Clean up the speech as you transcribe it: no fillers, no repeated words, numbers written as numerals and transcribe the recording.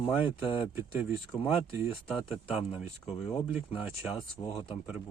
Маєте піти в військкомат і стати там на військовий облік на час свого там перебування.